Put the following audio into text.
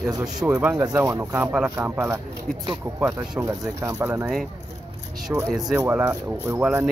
Ezo show ebanga za wano Kampala, Kampala, it's okay okukwata show nga ze Kampala, naye show ezewala ewala.